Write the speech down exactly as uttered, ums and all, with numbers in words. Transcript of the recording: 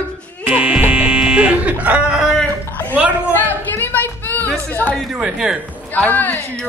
Alright, one more. No, give me my food. This is how you do it. Here, I will get you your.